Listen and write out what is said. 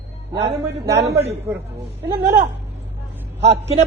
ഞാൻ പിന്നെ ഹക്കിനെ.